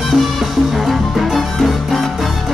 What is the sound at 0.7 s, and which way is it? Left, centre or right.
Music, centre.